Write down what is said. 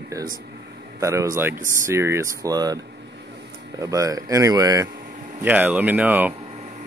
Because I thought it was like a serious flood. But anyway, yeah, let me know.